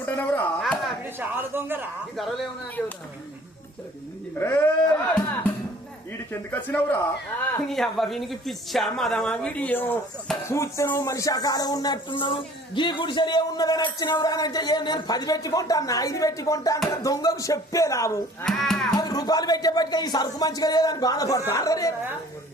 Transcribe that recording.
అనుకుంటున్నావురా? వీడు చాలా దొంగరా. రే, వీడికి ఎందుకు వచ్చినావురా? నీ అవ్వ వీనికి పిచ్చా మదమా? వీడి ఏమో చూస్తేను మనిషి అకాలం ఉన్నట్టున్నాడు. గీ గుడిసెలు ఏమున్నదని వచ్చినవురా అంటే ఏ నేను 10 పెట్టుకుంటాను, 5 పెట్టుకుంటా అంటే దొంగకు చెప్పే లాభం. 10 రూపాయలు పెట్టేపటికే ఈ సరుకు మంచిగా లేదని బాధపడతారు రే.